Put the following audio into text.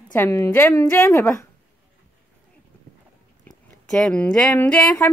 잼잼잼 해봐. 잼잼잼.